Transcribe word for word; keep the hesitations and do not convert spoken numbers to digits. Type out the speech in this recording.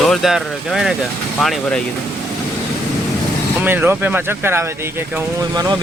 જોરદાર કહેવાય ને કે પાણી ભરાઈ ગયું હતું. મમ્મીને રોપવેમાં ચક્કર આવે તો એ કે હું એમાં ન.